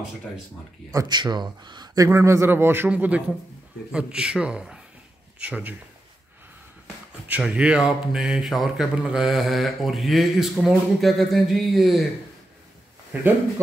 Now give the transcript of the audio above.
Master tile इस्तेमाल किया। अच्छा, एक मिनट में ज़रा वॉशरूम को देखूं। अच्छा जी, अच्छा ये आपने शावर कैबिन लगाया है और ये इस कमोड को क्या कहते हैं जी, ये हिडन?